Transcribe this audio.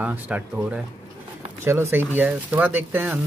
हाँ स्टार्ट तो हो रहा है, चलो सही दिया है। उसके बाद देखते हैं।